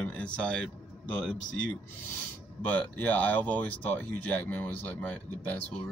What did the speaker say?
Inside the MCU. But yeah, I've always thought Hugh Jackman was like the best Wolverine.